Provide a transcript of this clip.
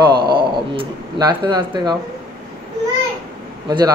नाचते नाचते खाओ। मुझे।